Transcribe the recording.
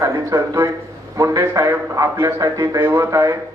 खाली चालतोय. मुंडे साहेब आपल्यासाठी दैवत आहेत.